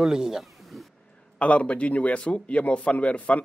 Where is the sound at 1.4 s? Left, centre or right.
Left.